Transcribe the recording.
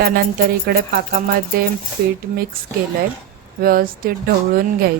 त्यानंतर इकडे पाकामध्ये पीठ मिक्स केलं आहे, व्यवस्थित ढवळून घ्यायचं.